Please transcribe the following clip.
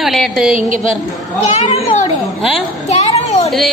விளையாட்டு இங்கே பாரு. Carrom board. ஆ? Carrom board. இது.